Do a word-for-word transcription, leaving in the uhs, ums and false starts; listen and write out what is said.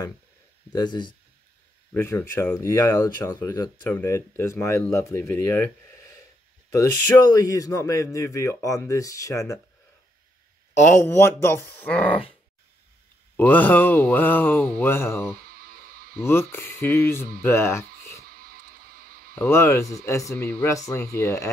There's his original channel. He had other channels, but it got terminated. There's my lovely video. But surely he's not made a new video on this channel. Oh, what the fuck? Well, well, well. Look who's back. Hello, this is S M E Wrestling here.